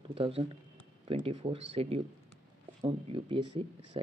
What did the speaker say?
2024 schedule on UPSC site.